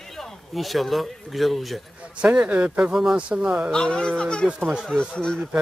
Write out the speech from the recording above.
İnşallah güzel olacak. Sen performansınla göz kamaştırıyorsun. İyi bir